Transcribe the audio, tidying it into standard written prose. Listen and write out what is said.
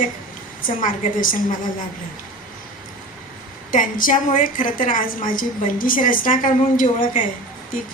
चं मार्गदर्शन मला लाभलं. त्यांच्यामुळे खरं तर आज माझी बंदिश रचनाकार म्हणून जी ओळख आहे ती.